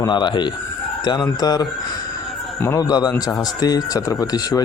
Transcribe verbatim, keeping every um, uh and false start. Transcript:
होणार आहे. त्यानंतर मनोजदादांच्या हस्ते छत्रपती शिवाजी.